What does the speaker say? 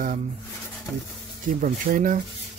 It came from China.